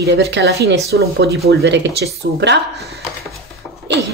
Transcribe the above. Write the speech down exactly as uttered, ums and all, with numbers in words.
Perché alla fine è solo un po' di polvere che c'è sopra. E